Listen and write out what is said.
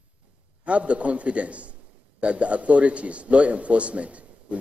Have the confidence that the authorities, law enforcement, will